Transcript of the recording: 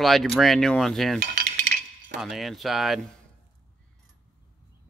Slide your brand new ones in on the inside.